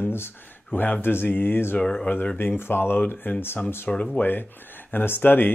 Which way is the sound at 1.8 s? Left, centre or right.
Centre.